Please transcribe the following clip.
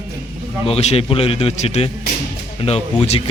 മുഖ ഷേപ്പുള്ള ഒരു ഇത് വെച്ചിട്ട് ഉണ്ടോ.